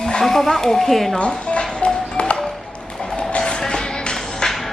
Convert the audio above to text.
มันก็ว่าโอเคเนาะ